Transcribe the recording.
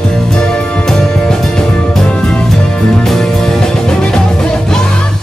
Here we go, say God.